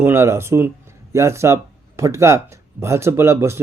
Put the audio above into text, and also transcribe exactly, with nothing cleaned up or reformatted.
होणार असून याचा फटका भाजपला बसण्याची.